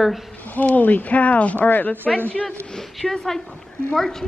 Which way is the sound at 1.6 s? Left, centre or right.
Left.